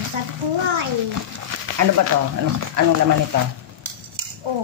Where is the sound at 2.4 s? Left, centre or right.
Right.